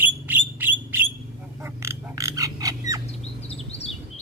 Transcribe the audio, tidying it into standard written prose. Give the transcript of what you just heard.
(no speech)